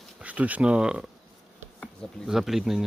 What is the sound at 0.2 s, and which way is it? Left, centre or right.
Speech, centre.